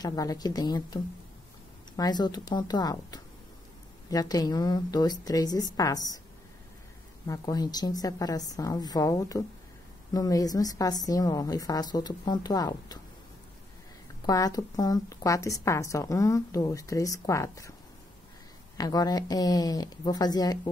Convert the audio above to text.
Trabalho aqui dentro, mais outro ponto alto. Já tem um, dois, três espaços. Uma correntinha de separação, volto no mesmo espacinho, ó, e faço outro ponto alto. Quatro espaços, ó, um, dois, três, quatro. Agora, vou fazer.